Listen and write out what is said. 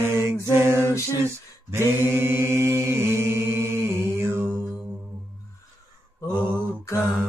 Excelsis Deo. O come.